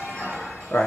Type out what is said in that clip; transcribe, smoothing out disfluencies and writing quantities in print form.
All right.